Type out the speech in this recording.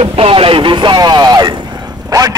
Vishal.